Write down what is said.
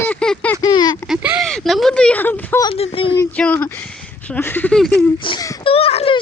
Не буду я платити нічого. Що? Ладно.